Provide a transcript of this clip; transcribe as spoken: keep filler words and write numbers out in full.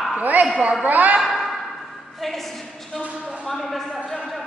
Good, Barbara. Thanks. Jump. Mommy messed up. Jump, jump.